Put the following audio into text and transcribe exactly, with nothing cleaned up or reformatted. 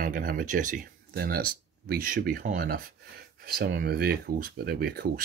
I'm gonna have a jetty. Then that's we should be high enough for some of my vehicles, but there'll be a cool